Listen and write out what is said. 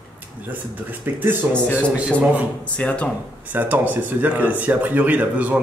Déjà, c'est de respecter son envie. C'est attendre. C'est attendre, c'est se dire que si a priori il a besoin.